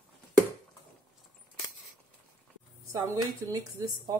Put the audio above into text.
So I'm going to mix this up.